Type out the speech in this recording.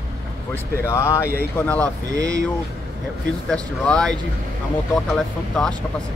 Vou esperar. E aí quando ela veio, eu fiz o test ride, a motoca ela é fantástica para se